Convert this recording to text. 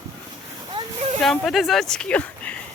Rampada zor çıkıyor.